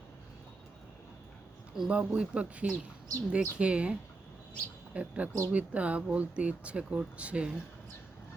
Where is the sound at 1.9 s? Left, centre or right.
Centre.